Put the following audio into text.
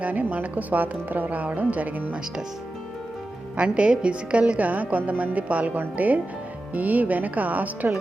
మనకు స్వాతంత్రం రావడం జరిగింది మాస్టర్స్. అంటే ఫిజికల్గా కొంతమంది పాల్గొంటే ఈ వెనక ఆస్ట్రల్గా.